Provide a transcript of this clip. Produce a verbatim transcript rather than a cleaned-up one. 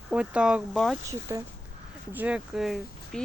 Отак, бачите, вже.